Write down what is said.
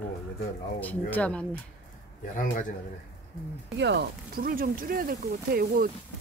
여덟, 아홉, 열, 진짜 많네. 11가지나 되네. 이게 불을 좀 줄여야 될 것 같아. 요거.